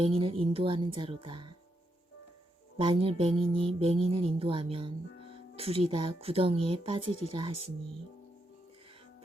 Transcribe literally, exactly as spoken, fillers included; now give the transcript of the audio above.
맹인을 인도하는 자로다. 만일 맹인이 맹인을 인도하면 둘이 다 구덩이에 빠지리라 하시니.